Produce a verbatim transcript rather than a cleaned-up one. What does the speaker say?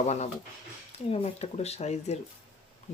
বানাবো। এরকম একটা করে সাইজের।